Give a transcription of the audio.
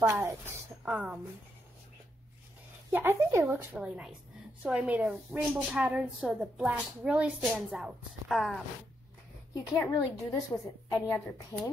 But yeah, I think it looks really nice. So I made a rainbow pattern so the black really stands out. You can't really do this with any other paint.